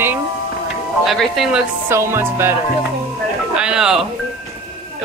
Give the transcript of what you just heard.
Everything looks so much better. I know.